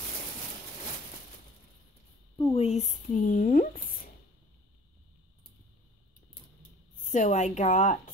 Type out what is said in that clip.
Boys things. So I got